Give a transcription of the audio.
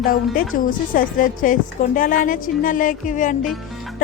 ఉంటే చూసి సబ్స్క్రైబ్ చేసుకోండి. అలానే చిన్న లైక్ ఇవ్వండి.